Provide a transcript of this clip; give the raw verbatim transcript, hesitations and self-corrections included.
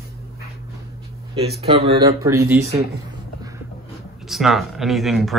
Is cover it up pretty decent. It's not anything